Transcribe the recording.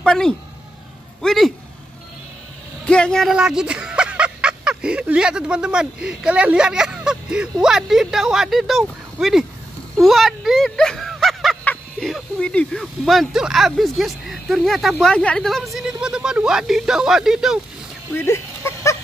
Apa nih? Widih. Kayaknya ada lagi. Lihat tuh teman-teman. Kalian lihat ya. Wadidaw, wadidaw. Widih. Wadidaw. Widih, mantul abis guys. Ternyata banyak di dalam sini teman-teman. Wadidaw, wadidaw. Widih.